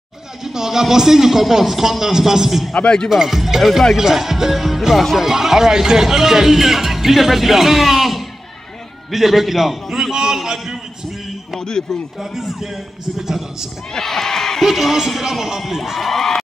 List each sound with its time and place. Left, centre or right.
0.4 s speech: centre
2.8 s speech: left
3.1 s speech: centre
10.1 s a sound: centre
11.6 s speech: left
12.2 s speech: centre
13.9 s speech: centre
14.6 s speech: centre
16.0 s speech: centre